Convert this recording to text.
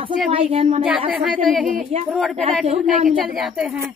जाते हैं तो यही रोड पे लैट्रिन करके चल जाते हैं।